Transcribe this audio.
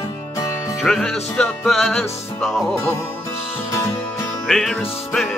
Dressed up as thoughts, they respect.